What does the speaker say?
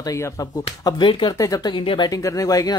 पता ही है आप सबको। अब वेट करते हैं जब तक इंडिया बैटिंग करने को आएगी ना।